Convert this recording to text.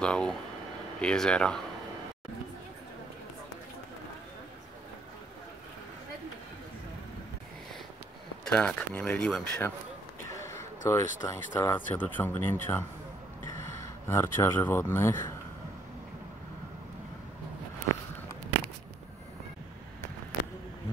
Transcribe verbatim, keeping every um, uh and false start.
Dołu jezera. Tak, nie myliłem się. To jest ta instalacja do ciągnięcia narciarzy wodnych.